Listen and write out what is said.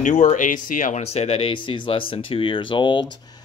Newer AC, I want to say that AC is less than 2 years old.